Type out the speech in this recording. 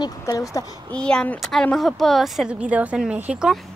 Único que le gusta. Y a lo mejor puedo hacer videos en México.